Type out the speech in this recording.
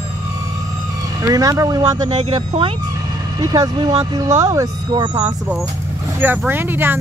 And remember, we want the negative point because we want the lowest score possible. You have Randy down